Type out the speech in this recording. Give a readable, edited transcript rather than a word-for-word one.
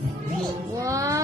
Wow.